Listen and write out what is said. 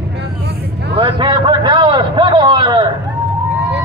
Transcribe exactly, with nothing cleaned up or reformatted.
Let's hear for Dallas Pickleheimer.